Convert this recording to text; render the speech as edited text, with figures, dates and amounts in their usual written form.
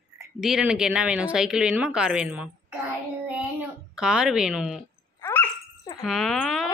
தீரனுக்கு என்ன வேணும்? சைக்கிள் வேணுமா, கார் வேணுமா? கார் வேணும். கார் வேணும். ஆ.